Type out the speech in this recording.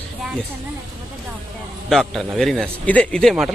Doctor అన్న, very nice. ఇదే మాట.